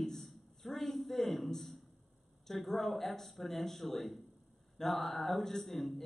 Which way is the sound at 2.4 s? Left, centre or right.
Centre.